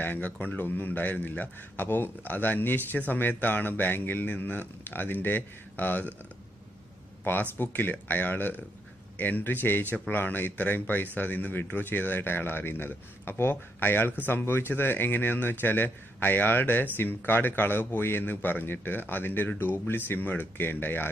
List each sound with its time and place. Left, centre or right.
0.0 s speech: left
7.2 s speech: left